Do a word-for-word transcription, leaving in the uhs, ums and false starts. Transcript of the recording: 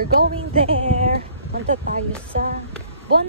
We're going there. Punta tayo sa.